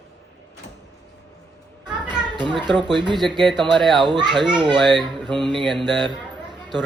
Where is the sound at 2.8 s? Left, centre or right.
Centre.